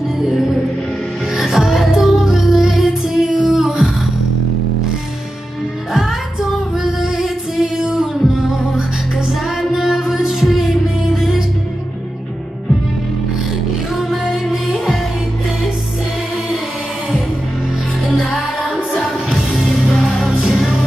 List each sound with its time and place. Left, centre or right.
1.3 s music: centre
5.9 s music: centre
13.9 s music: centre